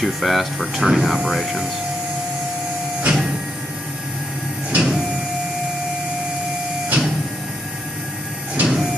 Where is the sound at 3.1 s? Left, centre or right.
Centre.